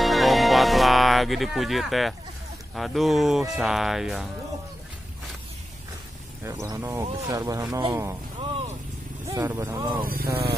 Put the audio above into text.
Lompat lagi dipuji teh. Aduh, sayang. Ya Bahono, besar Bahono. Besar Bahono, besar.